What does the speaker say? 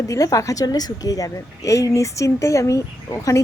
দিলে পাখা চললে শুকিয়ে যাবে, এই নিশ্চিন্তেই আমি ওখানেই।